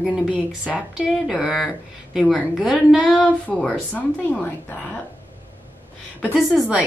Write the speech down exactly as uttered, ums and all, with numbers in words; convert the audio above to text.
Gonna be accepted, or they weren't good enough, or something like that. But this is like